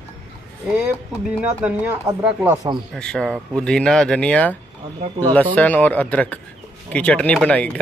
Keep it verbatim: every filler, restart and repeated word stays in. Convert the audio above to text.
ये पुदीना, धनिया, अदरक, लहसुन। अच्छा, पुदीना, धनिया, अदरक, लहसुन और अदरक की चटनी बनाई।